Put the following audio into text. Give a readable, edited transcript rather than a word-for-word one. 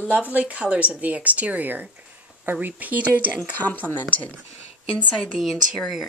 Lovely colors of the exterior are repeated and complemented inside the interior.